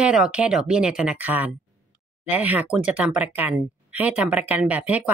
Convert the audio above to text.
ช่รอแค่ดอกเบี้ยในธนาคาร และหากคุณจะทำประกัน ให้ทำประกันแบบให้ความ